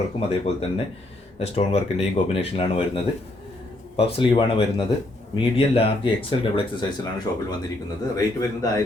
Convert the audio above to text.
വർക്കും അതേപോലെ തന്നെ സ്റ്റോൺ വർക്കിന്റെയും കോമ്പിനേഷനിലാണ് വരുന്നത്. പഫ് സ്ലീവാണ് വരുന്നത്. Medium, large, XL, XXL സൈസിലാണ് ഷോപ്പിൽ വന്നിരിക്കുന്നത്. റേറ്റ് വരുന്നത്.